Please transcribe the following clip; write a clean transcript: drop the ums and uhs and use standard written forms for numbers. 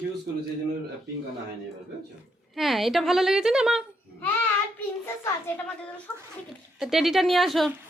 Use করেছে, এই জন্য পিঙ্ক আনা হয়নি এবার, বুঝেছো? হ্যাঁ, এটা ভালো লেগেছে না মা? হ্যাঁ, আর প্রিন্সেস আছে, এটা আমাদের জন্য সব থেকে। তা টেডিটা নিয়ে আসো।